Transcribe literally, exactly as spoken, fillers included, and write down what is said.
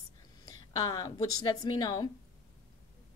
uh, which lets me know.